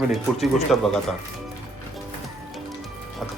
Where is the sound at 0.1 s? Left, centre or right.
Centre.